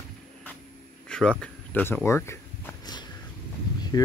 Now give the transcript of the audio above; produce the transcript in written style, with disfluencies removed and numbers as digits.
Truck doesn't work. Here.